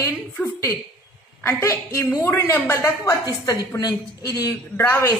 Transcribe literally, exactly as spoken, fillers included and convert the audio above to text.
Fifteen అంటే ఈ మూడు నెంబర్లకు వర్తిస్తుంది. ఇప్పుడు నేను ఇది డ్రా వేసి.